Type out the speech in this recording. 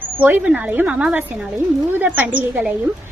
ஓய்வு நாளையும் அமாவாசை நாளையும் யூத பண்டிகைகளையும்.